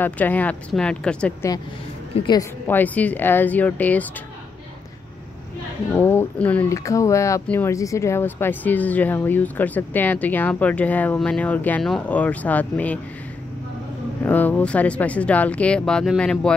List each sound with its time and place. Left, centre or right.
0.0 s speech: centre
2.1 s a woman's voice: centre
2.7 s speech: centre
5.9 s speech: centre
14.2 s speech: centre